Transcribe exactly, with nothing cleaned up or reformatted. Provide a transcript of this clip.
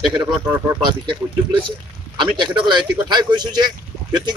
তেখেতসকলৰ তৰফৰ পৰা বিশেষ উদ্যোগ লৈছে। আমি তেখেতসকলক এটি কথাই কৈছোঁ যে ব্যক্তিগত।